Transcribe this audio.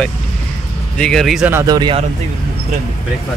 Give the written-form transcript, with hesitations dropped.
ಇದೀಗ ರೀಸನ್ ಆದವರು ಯಾರು ಅಂತ ಇವ್ರು ಇಬ್ಬರಲ್ಲಿ. ಬ್ರೇಕ್ಫಾಸ್ಟ್.